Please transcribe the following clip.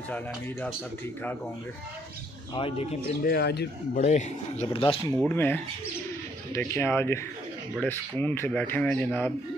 उम्मीद आप सब ठीक ठाक होंगे। आज देखें परिंदे आज बड़े ज़बरदस्त मूड में हैं। देखें आज बड़े सुकून से बैठे हुए हैं जनाब।